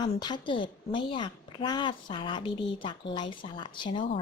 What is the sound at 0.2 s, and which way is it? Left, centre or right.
A woman's voice, centre.